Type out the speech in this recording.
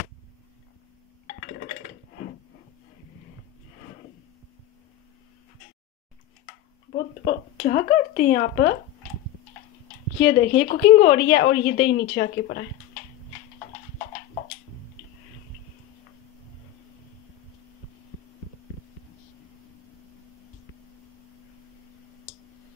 बहुत क्या करती हैं आप? ये देखिए कुकिंग हो रही है और ये दही नीचे आके पड़ा है।